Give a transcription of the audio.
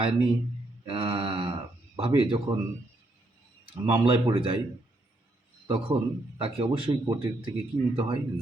আইনি ভাবে যখন মামলায় পড়ে যায়, তখন তাকে অবশ্যই কোর্টের থেকে কী নিতে হয়?